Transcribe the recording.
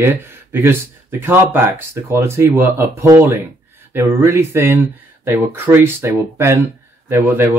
Because the cardbacks, the quality were appalling. They were really thin, they were creased, they were bent, they were